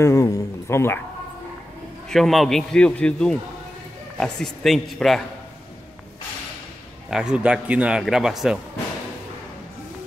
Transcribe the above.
Vamos lá. Deixa eu arrumar alguém que eu preciso de um assistente pra ajudar aqui na gravação.